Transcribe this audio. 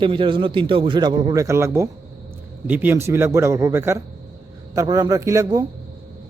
মিটারের জন্য তিনটা অবশ্যই double pole breaker লাগবো, ডিপিএমসিবি লাগবো, double pole breaker. তারপরে আমরা কি লাগবো?